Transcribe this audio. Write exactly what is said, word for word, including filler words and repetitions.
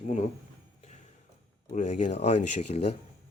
Bunu buraya gene aynı şekilde.